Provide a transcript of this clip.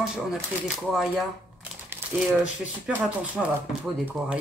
On a pris des Coraya. Et je fais super attention à la compo des Coraya.